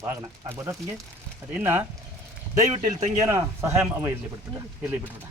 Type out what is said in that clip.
ಬಾಗಣ ಆಗ್ಬೋದಾ ತಂಗಿ? ಅದು ಇನ್ನು ದಯವಿಟ್ಟು ಇಲ್ಲಿ ತಂಗಿಯೇನೋ ಸಹಾಯ ಇರಲಿ ಬಿಟ್ಬಿಟ್ಟ, ಇರಲಿ ಬಿಟ್ಬಿಟ್ಟ.